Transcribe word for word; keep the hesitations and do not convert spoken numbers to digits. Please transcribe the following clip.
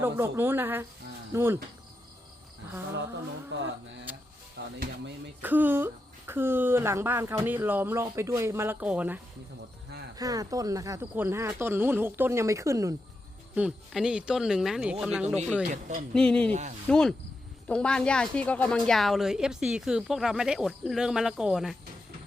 ดกๆนู้นนะคะ อ่า นู่น อ่าต้องรอต้นนู้นก่อนนะ ตอนนี้ยังไม่ไม่ คือคือหลังบ้านเขานี่ล้อมรอบไปด้วยมะละกอนะ มีทั้งหมดห้า ห้าต้นนะคะ ทุกคนห้าต้นนู่นหกต้นยังไม่ขึ้นนู่นนู่น อันนี้อีกต้นหนึ่งนะนี่กำลังดกเลย เจ็ดต้น นี่นี่นี่ ข้างล่าง นู่น ตรงบ้านย่าที่ก็กำลังยาวเลย เอฟ ซี คือพวกเราไม่ได้อดเรื่องมะละกอนะ